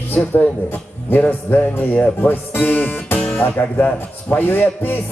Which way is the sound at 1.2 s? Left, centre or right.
Left.